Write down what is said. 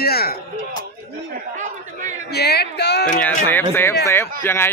เย็ดเด้อ เป็นไง เซฟ เซฟ เซฟ ยังไง